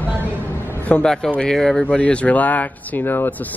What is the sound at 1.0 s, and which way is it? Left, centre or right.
Speech, centre.